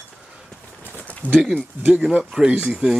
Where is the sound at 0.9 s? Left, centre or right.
Left.